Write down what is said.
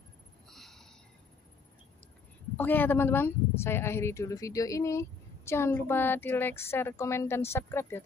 Oke ya teman-teman, saya akhiri dulu video ini. Jangan lupa di like, share, komen, dan subscribe ya.